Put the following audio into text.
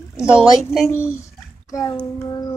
The light thing? The little.